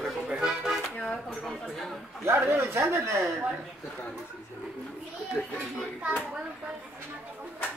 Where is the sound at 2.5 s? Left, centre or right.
Right.